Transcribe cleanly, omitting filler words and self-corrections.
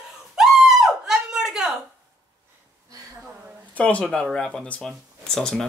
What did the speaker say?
Woo! 11 more to go. It's also not a wrap on this one. It's also not.